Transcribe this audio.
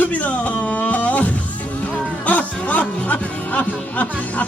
입니다.